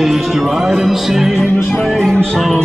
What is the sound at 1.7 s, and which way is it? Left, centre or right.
Music, centre.